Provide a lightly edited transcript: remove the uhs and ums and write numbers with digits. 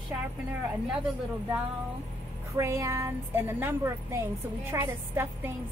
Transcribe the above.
Sharpener, another little doll, crayons, and a number of things. So we try to stuff things.